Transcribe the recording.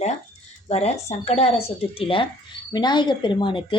வர சங்கடஹர சதுர்த்தியில் விநாயகர் பெருமானுக்கு.